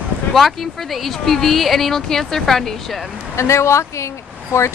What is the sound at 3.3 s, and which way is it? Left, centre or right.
Speech, left.